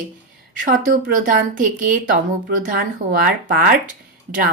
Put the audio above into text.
শতপ্রধান থেকে তমপ্রধান হওয়ার পার্ট।